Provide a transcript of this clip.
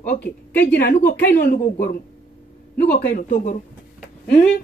Ok. Kay jina, ni go kay no, ni go goro no? Ni go kay no, to goro.